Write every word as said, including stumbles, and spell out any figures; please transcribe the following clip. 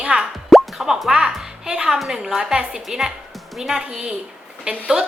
ค่ะ เขาบอกว่าให้ทำหนึ่งร้อยแปดสิบ วินาวินาที เป็นตุ๊ด